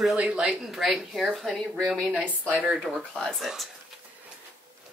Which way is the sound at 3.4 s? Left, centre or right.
Centre.